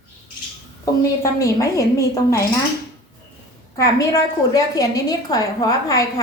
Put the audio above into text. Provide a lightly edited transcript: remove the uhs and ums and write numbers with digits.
ตรงนี้ตำหนิไม่เห็นมีตรงไหนนะ ค่ะ มีรอยขูดเรียวเขียนนิดๆขออภัยค่ะ